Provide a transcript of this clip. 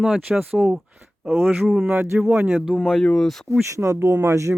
Часов лежу на дивані, думаю, скучно дома, жінка.